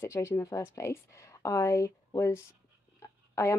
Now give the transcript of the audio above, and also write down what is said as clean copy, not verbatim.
Situation in the first place. I am.